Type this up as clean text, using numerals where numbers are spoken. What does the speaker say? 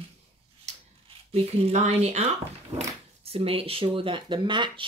We can line it up to make sure that the match